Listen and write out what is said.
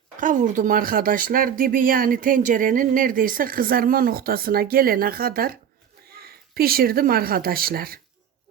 Kavurdum arkadaşlar. Dibi yani tencerenin neredeyse kızarma noktasına gelene kadar pişirdim arkadaşlar.